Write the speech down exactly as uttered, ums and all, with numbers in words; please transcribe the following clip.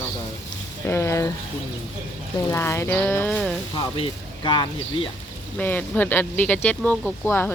แม่น คุณ หลายๆเด้อ พาเอาไปเหตุการณ์เหตุเวียก แม่นเพิ่นอันนี้ก็เจ็ดโมงกว่าๆ